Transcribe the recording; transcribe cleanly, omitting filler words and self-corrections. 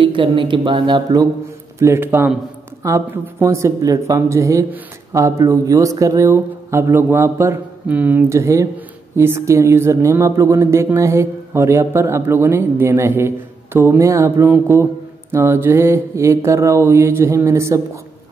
Click करने के बाद आप लोग प्लेटफार्म, आप कौन से प्लेटफार्म जो है आप लोग यूज़ कर रहे हो, आप लोग वहाँ पर जो है इसके यूज़र नेम आप लोगों ने देखना है और यहाँ पर आप लोगों ने देना है। तो मैं आप लोगों को जो है ये कर रहा हूँ, ये जो है मैंने सब।